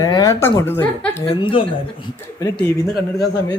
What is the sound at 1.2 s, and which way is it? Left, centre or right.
Speech, centre.